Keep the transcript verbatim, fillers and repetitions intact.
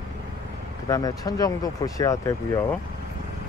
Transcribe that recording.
그 다음에 천정도 보셔야 되고요.